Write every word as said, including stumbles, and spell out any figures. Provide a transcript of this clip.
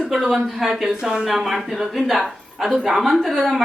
ಕೊಳ್ಳುವಂತಹ ಕೆಲಸವನ್ನ ಮಾಡ್ತಿರೋದ್ರಿಂದ ಅದು ಗ್ರಾಮಾಂತರದ.